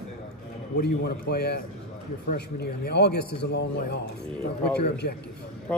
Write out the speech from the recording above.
What do you want to play at your freshman year? I mean, August is a long way off. Yeah, what's your objective?